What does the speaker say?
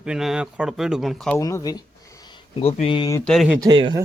ગોપીને ખડ પડ્યું પણ ખાવું નથી. ગોપી તરહી થઈ હશે.